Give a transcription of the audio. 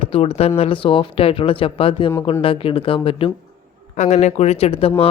കൊടുത്താൽ നല്ല സോഫ്റ്റായിട്ടുള്ള ചപ്പാത്തി നമുക്ക് ഉണ്ടാക്കിയെടുക്കാൻ പറ്റും. അങ്ങനെ കുഴച്ചെടുത്ത.